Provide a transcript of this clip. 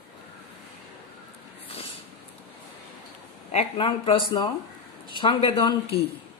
১ নং প্রশ্ন, সংবেদন কি?